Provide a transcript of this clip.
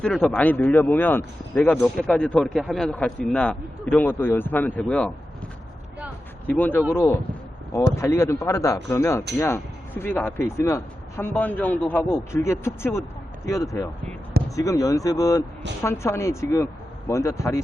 를 더 많이 늘려보면 내가 몇 개까지 더 이렇게 하면서 갈 수 있나 이런 것도 연습하면 되고요. 기본적으로 달리기가 좀 빠르다 그러면 그냥 수비가 앞에 있으면 한 번 정도 하고 길게 툭 치고 뛰어도 돼요. 지금 연습은 천천히 지금 먼저 다리.